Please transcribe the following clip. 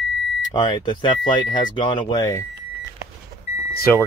All right, the theft light has gone away. So we're